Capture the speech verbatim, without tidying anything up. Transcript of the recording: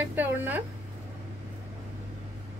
একটা ওড়না।